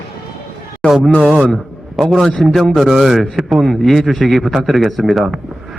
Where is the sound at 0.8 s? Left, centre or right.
Left.